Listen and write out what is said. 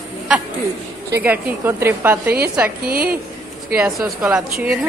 Aqui, chega aqui, encontrei Patrícia aqui, as Criações Colatina.